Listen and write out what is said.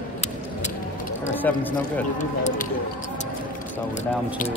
Pair of sevens no good. So we're down to